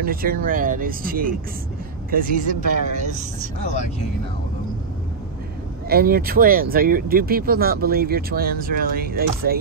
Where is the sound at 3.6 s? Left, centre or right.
Centre.